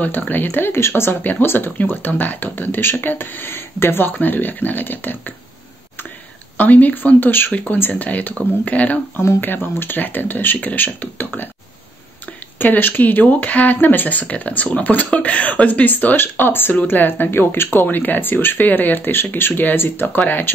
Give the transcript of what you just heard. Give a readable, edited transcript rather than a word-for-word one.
Legyetek, és az alapján hozzatok nyugodtan bátor döntéseket, de vakmerőek ne legyetek. Ami még fontos, hogy koncentráljatok a munkára, a munkában most rettentően sikeresek tudtok lenni. Kedves kígyók, hát nem ez lesz a kedvenc hónapotok, az biztos, abszolút lehetnek jó kis kommunikációs félreértések is, ugye ez itt a karácsony.